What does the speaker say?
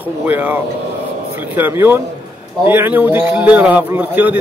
يخويها في الكاميون يعني، وديك اللي راها في الأرض كي غادي.